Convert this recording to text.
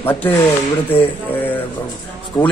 മറ്റ് ഇവിടുത്തെ സ്കൂളിൽ.